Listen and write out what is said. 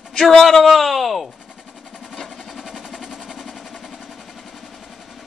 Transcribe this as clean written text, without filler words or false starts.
Geronimo!